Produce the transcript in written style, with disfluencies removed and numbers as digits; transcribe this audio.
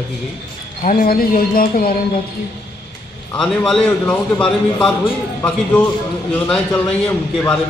की गई। आने वाली योजनाओं के बारे में बात की। आने वाले योजनाओं के बारे में बात हुई, बाकी जो योजनाएं चल रही हैं उनके बारे।